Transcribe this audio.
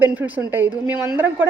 Benefits ఉంటాయి. ఇది మేమందరం కూడా.